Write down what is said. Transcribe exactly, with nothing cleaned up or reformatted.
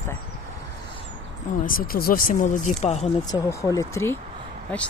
Ось тут зовсім молоді пагони цього Holly Tree. Бачите?